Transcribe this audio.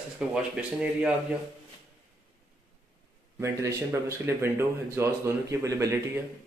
इसका wash basin area आ गया। Ventilation purpose के लिए विंडो, एग्जॉस्ट दोनों की अवेलेबिलिटी है।